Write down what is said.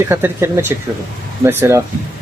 Dikkatleri kendime çekiyorum. Mesela.